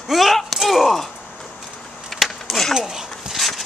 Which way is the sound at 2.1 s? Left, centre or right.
Centre.